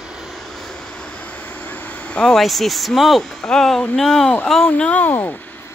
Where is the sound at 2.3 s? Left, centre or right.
Centre.